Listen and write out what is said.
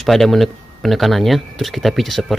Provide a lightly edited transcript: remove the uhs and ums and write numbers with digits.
Pada penekanannya, terus kita pijat seperti.